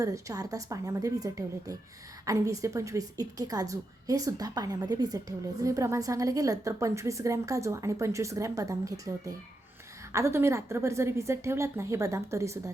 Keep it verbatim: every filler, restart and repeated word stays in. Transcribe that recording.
चार तास पाण्यामध्ये भिजत ठेवले होते आणि वीस ते पंचवीस इतके काजू हे सुद्धा पाण्यामध्ये भिजत ठेवले होते. मी प्रमाण सांगायला गेलं तर पंचवीस ग्रॅम काजू आणि पंचवीस ग्रॅम बदाम घेतले होते. आता तुम्ही रात्रभर जरी भिजत ठेवलात ना हे बदाम तरीसुद्धा.